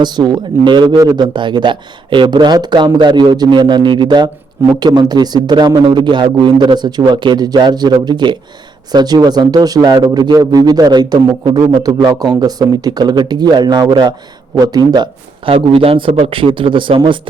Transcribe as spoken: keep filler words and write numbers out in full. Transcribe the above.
ಕನಸು ನೆರವೇರಿದಂತಾಗಿದೆ. ಈ ಬೃಹತ್ ಕಾಮಗಾರಿ ಯೋಜನೆಯನ್ನು ನೀಡಿದ ಮುಖ್ಯಮಂತ್ರಿ ಸಿದ್ದರಾಮಯ್ಯನವರಿಗೆ ಹಾಗೂ ಇಂಧನ ಸಚಿವ ಕೆ ಜೆ ಜಾರ್ಜ್ ರವರಿಗೆ, ಸಚಿವ ಸಂತೋಷ್ ಲಾಡ್ ಅವರಿಗೆ ವಿವಿಧ ರೈತ ಮುಖಂಡರು ಮತ್ತು ಬ್ಲಾಕ್ ಕಾಂಗ್ರೆಸ್ ಸಮಿತಿ ಕಲಘಟಗಿ ಅಳ್ನಾವರ ವತಿಯಿಂದ ಹಾಗೂ ವಿಧಾನಸಭಾ ಕ್ಷೇತ್ರದ ಸಮಸ್ತ.